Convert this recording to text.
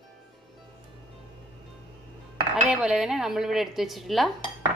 അതേപോലെ തന്നെ നമ്മളിവിടെ എടുത്തു വെച്ചിട്ടുള്ള